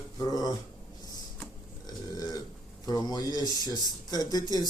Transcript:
Про моє ще та дитинство.